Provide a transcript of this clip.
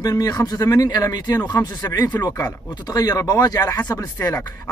بين 185 إلى 275 في الوكالة، وتتغير البواجي على حسب الاستهلاك.